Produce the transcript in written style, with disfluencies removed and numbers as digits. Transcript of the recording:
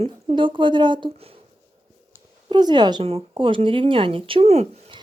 До квадрату. Розв'яжемо кожне рівняння. Чому?